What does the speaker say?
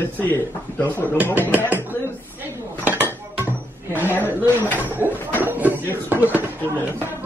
That's it. Don't put no more. Can't have it loose. Can't have it loose. Just twist it in there.